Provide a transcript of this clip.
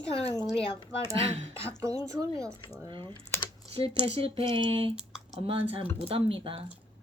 저랑 우리 아빠가 다 똥손이었어요. 실패, 실패. 엄마는 잘 못합니다.